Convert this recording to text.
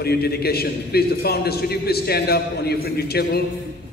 For your dedication. Please, the founders, would you please stand up on your friendly table?